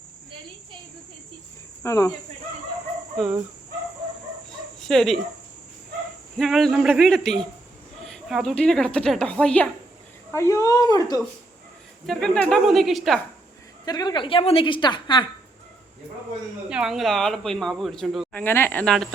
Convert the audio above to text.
ആണോ? ആ ശരി, ഞങ്ങൾ നമ്മുടെ വീടെത്തി. ആദൂട്ടീനെ കിടത്തിട്ട് കേട്ടോ, വയ്യ, അയ്യോ മടുത്തു. ചെറുക്കൻ തെണ്ടാൻ പോകുന്നേക്ക് ഇഷ്ടാ, ചെറുക്കൻ കളിക്കാൻ പോകുന്നേക്ക് ഇഷ്ടാ. ആ, ഞങ്ങൾ അങ്ങ് താഴെ പോയി മാവ് പിടിച്ചോണ്ട്. അങ്ങനെ നടുത്ത.